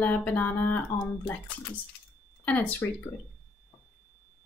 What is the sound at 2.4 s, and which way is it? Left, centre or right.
Speech, left.